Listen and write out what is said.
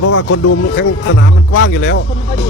เพราะว่าคนดูข้างสนามมันกว้างอยู่แล้ว คนไม่ค่อยดู